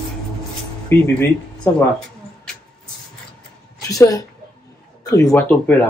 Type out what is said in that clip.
Oui, bébé, ça va. Tu sais, quand je vois ton père là,